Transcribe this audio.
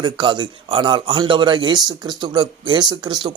இருக்காது. ஆனால் ஆண்டவராக இயேசு கிறிஸ்து.